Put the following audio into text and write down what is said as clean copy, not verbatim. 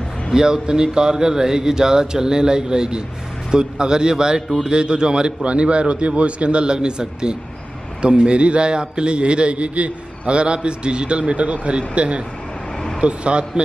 या उतनी कारगर रहेगी, ज़्यादा चलने लायक रहेगी। तो अगर ये वायर टूट गई तो जो हमारी पुरानी वायर होती है वो इसके अंदर लग नहीं सकती। तो मेरी राय आपके लिए यही रहेगी कि अगर आप इस डिजिटल मीटर को ख़रीदते हैं तो साथ में।